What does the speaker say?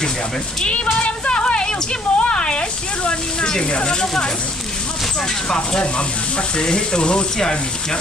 伊无盐炸火，伊有金无爱，还是乱你啊！100块嘛，较济彼道好食的物件。